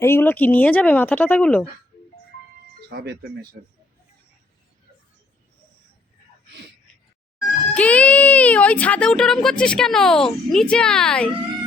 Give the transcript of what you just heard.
এইগুলো কি নিয়ে যাবে মাথা টাথাগুলো? সব এতে মেশাবে। কি ওই ছাদে উঠে ওরম করছিস কেন? নিচে আয়।